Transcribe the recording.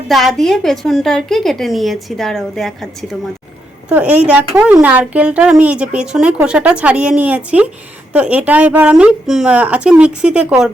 দা দিয়ে পেছনটা আর কি কেটে নিয়েছি, দাঁড়াও দেখাচ্ছি তোমাদের। তো এই দেখো, এই নারকেলটা আমি এই যে পেছনে খোসাটা ছাড়িয়ে নিয়েছি। তো এটা এবার আমি আজকে মিক্সিতে করব।